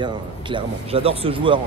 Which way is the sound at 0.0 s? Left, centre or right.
Centre.